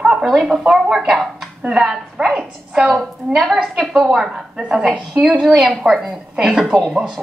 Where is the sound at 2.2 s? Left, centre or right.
Centre.